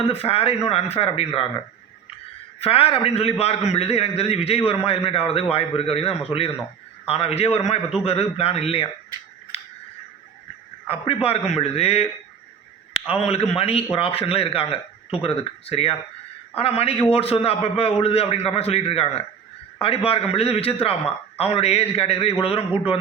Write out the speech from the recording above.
வந்து ஃபேர், இன்னொன்று அன்ஃபேர் அப்படின்றாங்க. ஃபேர் அப்படின்னு சொல்லி பார்க்கும் பொழுது எனக்கு தெரிஞ்சு விஜய் வர்மா எலிமினேட் ஆகிறதுக்கு வாய்ப்பு இருக்குது அப்படின்னு நம்ம சொல்லியிருந்தோம். ஆனால் விஜய் வர்மா இப்போ தூக்கிறதுக்கு பிளான் இல்லையா. அப்படி பார்க்கும் பொழுது அவங்களுக்கு மணி ஒரு ஆப்ஷனில் இருக்காங்க தூக்குறதுக்கு, சரியா? ஆனால் மணிக்கு ஓட்ஸ் வந்து அப்பப்போ உழுது அப்படின்ற மாதிரி சொல்லிட்டு இருக்காங்க. அப்படி பார்க்கும் பொழுது விசித்ரா அம்மா அவங்களோட ஏஜ் கேட்டகரி இவ்வளோ தூரம் கூட்டு வந்து.